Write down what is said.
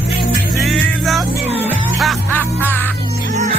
Jesus.